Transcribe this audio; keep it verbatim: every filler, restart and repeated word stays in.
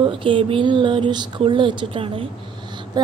K ബിയിലുള്ള ഒരു സ്കൂളിൽ വെച്ചിട്ടാണ്. അപ്പോൾ.